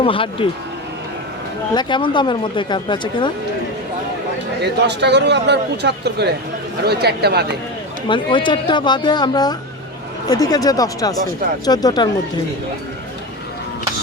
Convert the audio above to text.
হাড্ডি এটা কেমন দামের মধ্যে বেচে কিনা? এই 10টা গরু আপনার 75 করে, আর ওই চারটা বাদে। মানে ওই চারটা বাদে আমরা এদিকে যে 10টা আছে 14টার মধ্যে।